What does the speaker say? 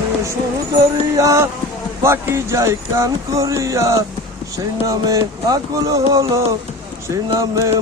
সুর ধরিয়া পাখি যায় কান করিয়া, সেই নামে আকুল হলো, সেই নামে।